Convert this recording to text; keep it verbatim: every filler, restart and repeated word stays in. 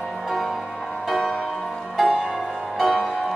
(no speech)